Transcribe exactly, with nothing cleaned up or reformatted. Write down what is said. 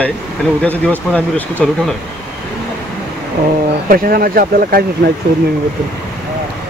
आहे आणि उद्याचा दिवस पण आम्ही रेस्क्यू चालू ठेवणार आहे. अ, प्रशासनाच्या आपल्याला काय सूचना आहेत शोध मोहिमेबद्दल?